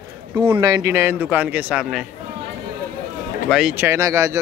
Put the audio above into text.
299 दुकान के सामने। भाई चाइना गाजर।